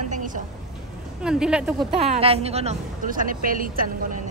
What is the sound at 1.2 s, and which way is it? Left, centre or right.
Speech, centre.